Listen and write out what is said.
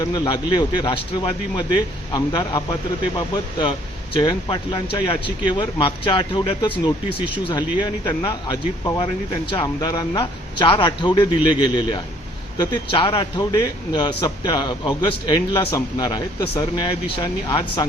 लागले होते. राष्ट्रवादीमध्ये आमदार अपात्रतेबाबत जयंत पाटलांच्या याचिकेवर मागच्या आठवड्यातच नोटीस इश्यू झाली आहे आणि त्यांना अजित पवारांनी त्यांच्या आमदारांना 4 आठवडे दिले गेलेले आहेत. तर ते 4 आठवडे ऑगस्ट एंडला संपणार आहेत. तर सरन्यायाधीशांनी आज सांगितलं.